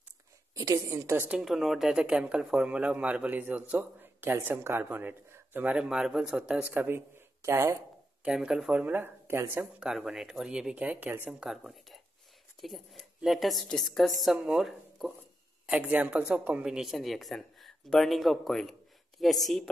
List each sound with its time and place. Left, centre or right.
0.6 s a woman's voice: right
1.1 s speech: right
1.4 s speech: centre
6.6 s speech: right
7.4 s speech: right
8.2 s speech: centre
9.8 s speech: centre
11.2 s a woman's voice: centre
16.6 s a woman's voice: centre